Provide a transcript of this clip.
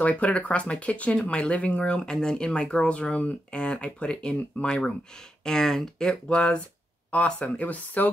So I put it across my kitchen, my living room, and then in my girls' room, and I put it in my room. And it was awesome. It was so